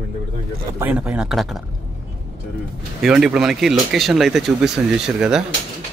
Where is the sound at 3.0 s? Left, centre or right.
Centre.